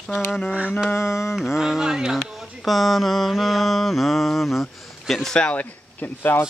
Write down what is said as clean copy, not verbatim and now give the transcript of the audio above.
Getting phallic. Getting phallic.